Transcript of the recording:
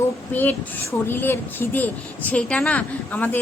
পেট শরীরের খিদে সেইটা না আমাদের।